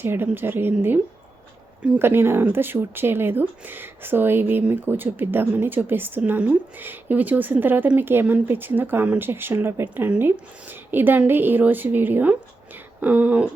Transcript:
చేయడం జరిగింది. ఇంకా నేను అదంతా షూట్ చేయలేదు. సో ఇవి మీకు చూపిద్దామని చూపిస్తున్నాను. ఇవి చూసిన తర్వాత మీకు ఏమనిపించిందో కామెంట్ సెక్షన్లో పెట్టండి. ఇదండి ఈరోజు వీడియో.